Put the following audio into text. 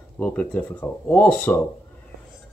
A little bit difficult. Also,